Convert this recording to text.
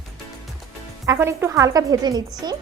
এখন একটু হালকা ভেজে নিচ্ছি।